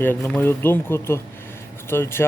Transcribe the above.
Як на мою думку, то в той час.